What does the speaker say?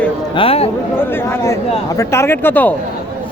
হ্যাঁ, আপনার টার্গেট কত?